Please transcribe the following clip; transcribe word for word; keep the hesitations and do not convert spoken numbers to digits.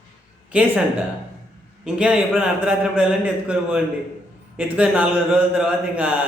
Case అంట. ఇంకేం, ఎప్పుడైనా అర్ధరాత్రి ఎప్పుడు వెళ్ళండి, ఎత్తుకొని పోండి. ఎత్తుకొని నాలుగు రోజుల తర్వాత ఇంకా.